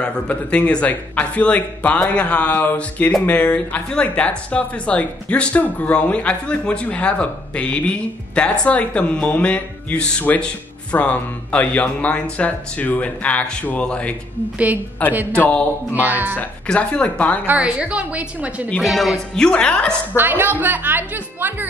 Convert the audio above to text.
But the thing is, like, I feel like buying a house, getting married, I feel like that stuff is like, you're still growing. I feel like once you have a baby, that's like the moment you switch from a young mindset to an actual like big adult mindset. Because I feel like buying a house. All right, you're going way too much into even though it's, you asked, bro. I know, but I'm just wondering.